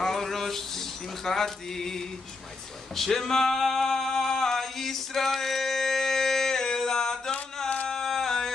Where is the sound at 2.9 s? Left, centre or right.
Centre.